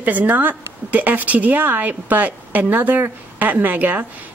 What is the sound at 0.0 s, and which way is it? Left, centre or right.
A woman's voice, right.